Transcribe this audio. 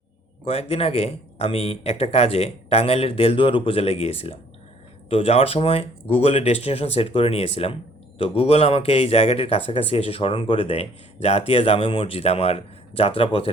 কয়েকদিন আগে আমি একটা কাজে টাঙ্গাইলের দেলদুয়ার উপজেলায় গিয়েছিলাম। তো যাওয়ার সময় গুগলে ডেস্টিনেশন সেট করে নিয়েছিলাম। তো গুগল আমাকে এই জায়গাটির কাছাকাছি এসে স্মরণ করে দেয় যে আতিয়া জামে মসজিদ আমার যাত্রাপথের।